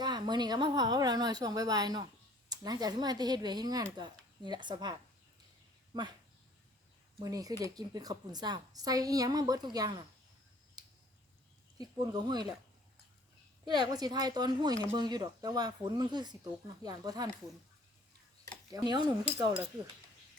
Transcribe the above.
จ้ามื้อนี้ก็มาพ้อกับเราหน่อยช่วงบ่ายๆเนาะ หลังจากที่มาแต่เฮ็ดเวียกเฮ็ดงานก็นี่แหละสภาพ มา มื้อนี้คืออยากกินเป็นข้าวปุ้นซาวใส่อีหยังมาเบิดทุกอย่างน่ะ พริกป่นก็ห้วยแล้ว ที่แรกว่าสิถ่ายตอนห้วยให้เบิ่งอยู่ดอก แต่ว่าฝนมันคือสิตกเนาะย่านบ่ทันฝน เดี๋ยวเหนียวหนุ่มคือเก่าล่ะคือ